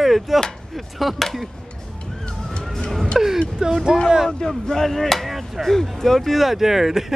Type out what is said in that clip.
Don't do that. Why won't the president answer? Don't do that, Darren.